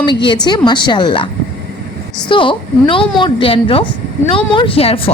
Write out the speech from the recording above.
কমে গিয়েছে মাশাআল্লাহ। So no more dandruff, no more hair fall.